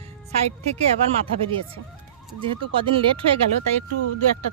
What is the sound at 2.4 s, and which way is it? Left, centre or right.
Speech, centre.